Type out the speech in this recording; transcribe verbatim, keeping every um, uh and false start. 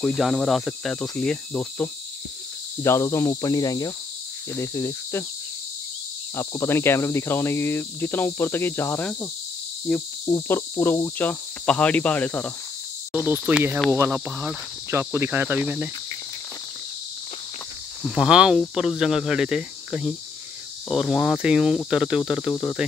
कोई जानवर आ सकता है, तो इसलिए दोस्तों ज़्यादा तो हम ऊपर नहीं जाएंगे। ये देख देख सकते हो, आपको पता नहीं कैमरे में दिख रहा होना कि जितना ऊपर तक ये जा रहे हैं तो ये ऊपर पूरा ऊंचा पहाड़ी पहाड़ है सारा। तो दोस्तों ये है वो वाला पहाड़ जो आपको दिखाया था अभी मैंने। वहाँ ऊपर उस जगह खड़े थे कहीं, और वहाँ से यूँ उतरते उतरते उतरते।